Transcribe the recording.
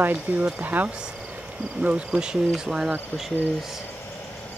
Side view of the house. Rose bushes, lilac bushes.